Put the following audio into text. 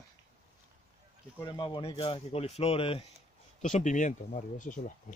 Qué coles más bonitas, qué coliflores. Estos son pimientos, Mario, esos son las coles.